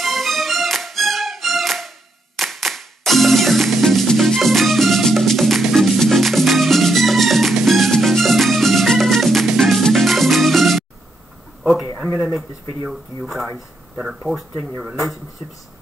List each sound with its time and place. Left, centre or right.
0.0 s music: centre
11.6 s a sound: centre
12.9 s speech: centre